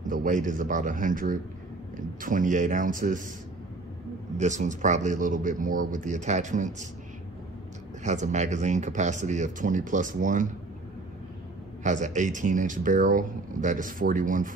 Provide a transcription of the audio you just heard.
The weight is about 128 ounces. This one's probably a little bit more with the attachments. It has a magazine capacity of 20 plus 1. Has an 18-inch barrel that is 41